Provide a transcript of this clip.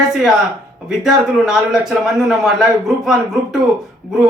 విద్యార్థులు 4 లక్షల మంది ఉన్నాము. అట్లాగే గ్రూప్ 1, గ్రూప్ 2,